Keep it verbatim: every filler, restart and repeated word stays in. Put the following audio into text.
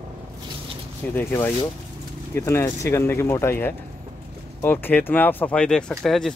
ये देखिए भाइयों, कितने अच्छी गन्ने की मोटाई है। और खेत में आप सफाई देख सकते हैं जिस।